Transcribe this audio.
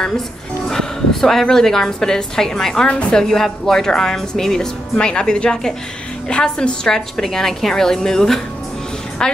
Arms. So I have really big arms, but it is tight in my arms. So if you have larger arms, maybe this might not be the jacket. It has some stretch, but again, I can't really move. I